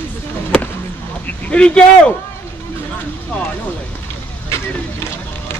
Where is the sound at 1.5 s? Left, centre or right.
Centre.